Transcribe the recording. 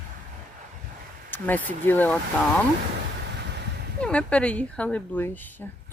Ми сиділи отам. І ми переїхали ближче.